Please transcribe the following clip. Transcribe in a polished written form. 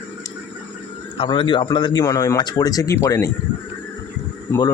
আপনাদের কি মনে হয় মাছ পড়েছে কি পড়েনি, বলুন।